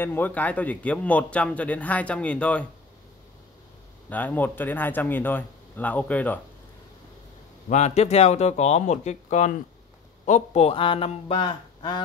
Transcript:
Nên mỗi cái tôi chỉ kiếm 100 cho đến 200 nghìn thôi. Đấy, 1 cho đến 200 nghìn thôi là ok rồi. Và tiếp theo tôi có một cái con Oppo A53.